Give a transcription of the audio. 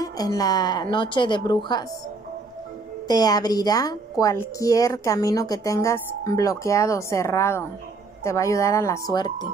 En la noche de brujas te abrirá cualquier camino que tengas bloqueado, cerrado. Te va a ayudar a la suerte.